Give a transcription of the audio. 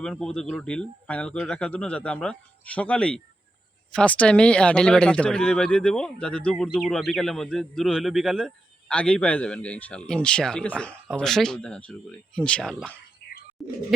কবুতরগুলো deal final করে রাখার জন্য, যাতে আমরা সকালেই ফার্স্ট টাইমেই ডেলিভারি দিতে পারি। ডেলিভারি দিয়ে দেবো, যাতে দুপুর দুপুর বা বিকালের মধ্যে, দূর হলে বিকালে আগেই পেয়ে যাবেন ইনশাআল্লাহ। ঠিক আছে, ইনশাআল্লাহ, অবশ্যই। দেখান শুরু করি। ইনশাআল্লাহ।